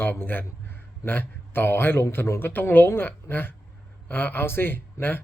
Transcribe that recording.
อมเหมือนกัน นะต่อให้ลงถนนก็ต้องลงอ่ะนะ เอาสินะ